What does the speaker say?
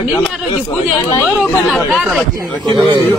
Mimi hata ukikuja hivi bora uko na character.